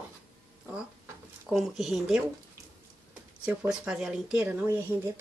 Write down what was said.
Ó, como que rendeu. Se eu fosse fazer ela inteira, não ia render.